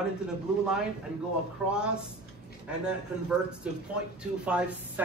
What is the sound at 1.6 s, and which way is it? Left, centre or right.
Speech, centre.